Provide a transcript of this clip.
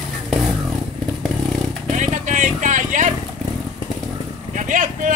Töitä, töitä, jep! Ja vielä.